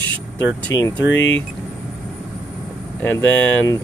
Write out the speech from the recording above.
13.3, and then